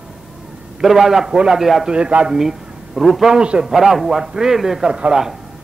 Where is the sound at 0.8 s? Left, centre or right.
Centre.